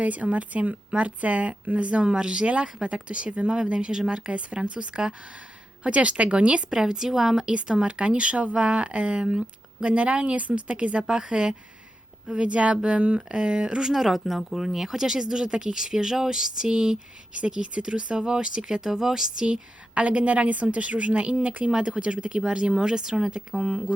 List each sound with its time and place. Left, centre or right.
0.0 s speech: right
6.7 s speech: centre; by 13.2 s right
13.2 s speech: right
19.9 s speech: right; by 23.8 s centre